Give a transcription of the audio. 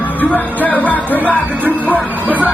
You rap, rap, rap, rap,